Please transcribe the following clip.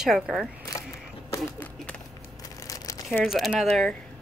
Choker. Here's another.